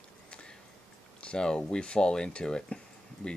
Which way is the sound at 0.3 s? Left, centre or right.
Left.